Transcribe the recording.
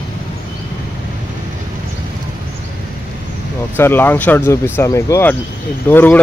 ఒకసారి long shot చూపిస్తా మీకు. డోర్ కూడా.